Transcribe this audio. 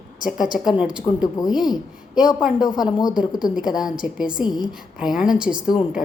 చక్క చక్క నడుచుకుంటూ పోయి ఏ పండో ఫలమో దొరుకుతుంది కదా అని చెప్పేసి ప్రయాణం చేస్తూ ఉంటాడు.